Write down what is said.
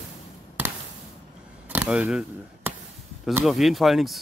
Weil das ist auf jeden Fall nichts.